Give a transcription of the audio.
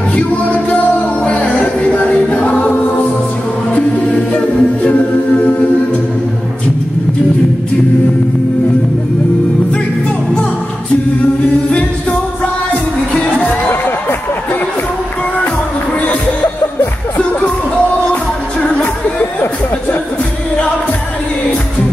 You wanna go where everybody knows your name. 3, 4, 1, 2. Fish don't fry in the kitchen. Beans don't burn on the grill. So go home out your right. Just get up and eat.